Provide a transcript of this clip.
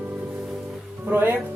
Проект.